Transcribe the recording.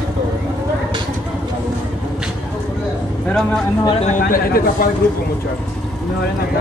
Pero es mejor en la cancha. Este está para el grupo, muchachos. Mejor en la cancha.